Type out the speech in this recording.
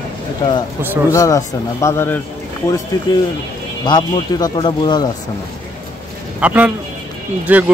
এটা বোঝা যাচ্ছে না, বাজারের পরিস্থিতির ভাবমূর্তি ততটা বোঝা যাচ্ছে না। আপনার যে।